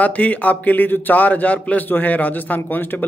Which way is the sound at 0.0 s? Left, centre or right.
Left.